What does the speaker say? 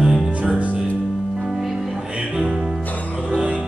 The church said, Amen. Amen. Brother Wayne.